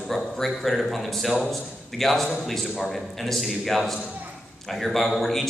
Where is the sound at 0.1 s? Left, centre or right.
Centre.